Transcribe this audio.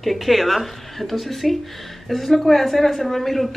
Que queda. Entonces sí, eso es lo que voy a hacer, hacerme mi rutina.